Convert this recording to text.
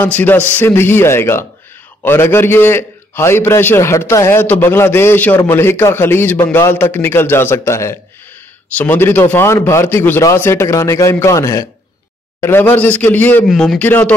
सीधा सिंध ही आएगा और अगर ये हाई प्रेशर हटता है तो बांग्लादेश और मुल्हिका खलीज बंगाल तक निकल जा सकता है। समुद्री तूफान भारतीय गुजरात से टकराने का इम्कान है। लवर्स, इसके लिए मुमकिन।